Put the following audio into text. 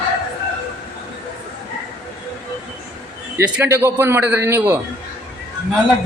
ಎಷ್ಟು ಗಂಟೆಗೆ ಓಪನ್ ಮಾಡಿದ್ರಿ ನೀವು? 4.